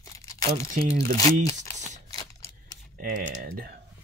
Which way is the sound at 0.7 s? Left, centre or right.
Right.